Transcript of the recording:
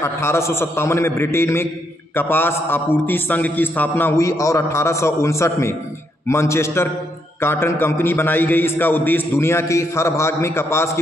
1857 में ब्रिटेन में कपास आपूर्ति संघ की स्थापना हुई और 1859 में Manchester cotton company बनाई गई। इसका उद्देश्य दुनिया के हर भाग में कपास की